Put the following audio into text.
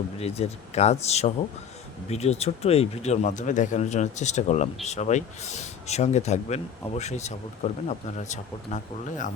ব্রিজের কাজ সহ ভিডিও ছোট্ট এই ভিডিওর মাধ্যমে দেখানোর জন্য চেষ্টা করলাম। সবাই সঙ্গে থাকবেন, অবশ্যই সাপোর্ট করবেন। আপনারা সাপোর্ট না করলে।